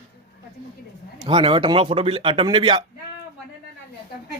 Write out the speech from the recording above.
પછી મૂકી દઈશ, હે ને? હા, ને હવે તમારો ફોટો બી તમને બી ના, મને ના લેતા ભાઈ.